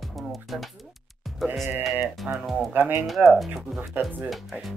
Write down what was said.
この2つ、そうですね。画面が曲が2つ。はい。